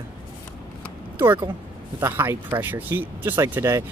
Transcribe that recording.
Dorkel with the high pressure heat, just like today.